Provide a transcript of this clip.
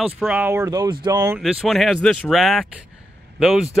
Miles per hour, those don't. This one has this rack, those